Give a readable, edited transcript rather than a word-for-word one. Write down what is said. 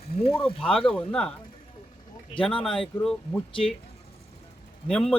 ಮೂರು ಭಾಗವನ್ನು ಜನನಾಯಕರು ಮುಚ್ಚಿ ನೆಮ್ಮದಿ.